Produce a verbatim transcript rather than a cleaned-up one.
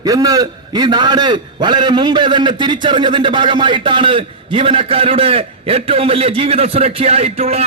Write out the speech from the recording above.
എന്ന് ഈ നാട് വളരെ മുമ്പേ തന്നെ തിരിച്ചറിഞ്ഞതിന്റെ ഭാഗമായിട്ടാണ് ജീവനക്കാരുടെ ഏറ്റവും വലിയ ജീവിത സുരക്ഷയായിട്ടുള്ള.